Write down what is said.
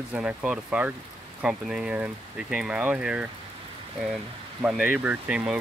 And I called the fire company and they came out here, and my neighbor came over.